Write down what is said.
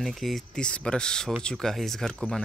यानी कि 30 बरस हो चुका है इस घर को बना।